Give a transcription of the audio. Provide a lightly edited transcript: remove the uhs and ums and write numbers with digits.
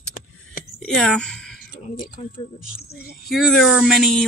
Yeah. Don't want to get controversial. Here there are many